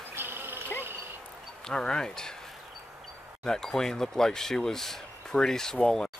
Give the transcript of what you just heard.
All right. That queen looked like she was pretty swollen.